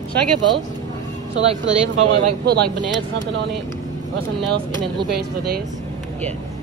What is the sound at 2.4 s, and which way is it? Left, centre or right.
Speech, right.